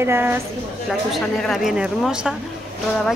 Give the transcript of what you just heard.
La tusa negra bien hermosa, rodaballo.